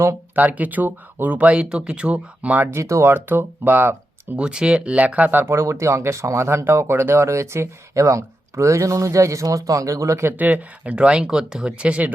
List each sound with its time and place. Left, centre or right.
0.3 s speech: right
2.6 s speech: right
3.1 s speech: right
4.4 s speech: centre
5.4 s speech: right
7.3 s speech: right
10.2 s speech: right